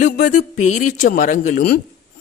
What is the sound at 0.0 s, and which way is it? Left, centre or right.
A woman's voice, left.